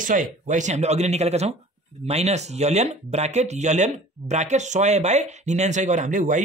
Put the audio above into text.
100, why चाहिँ हामीले अघि नै निकालेका छौँ, minus LN bracket LN bracket 100 by 99 गरेर हामीले वाइ।